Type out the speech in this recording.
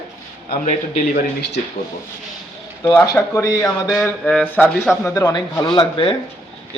আমরা এটা ডেলিভারি নিশ্চিত করব। তো আশা করি আমাদের সার্ভিস আপনাদের অনেক ভালো লাগবে।